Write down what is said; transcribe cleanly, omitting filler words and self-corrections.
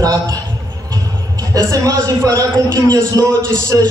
Prata. Essa imagem fará com que minhas noites sejam.